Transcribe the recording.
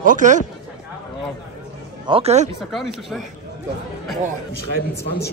Okay. Okay. Ist doch gar nicht so schlecht. Wir schreiben 20.